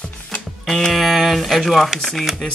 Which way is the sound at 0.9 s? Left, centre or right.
Centre.